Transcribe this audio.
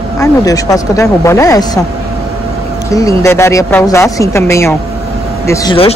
Ai, meu Deus, quase que eu derrubo. Olha essa. Que linda. Daria pra usar assim também, ó. Desses dois.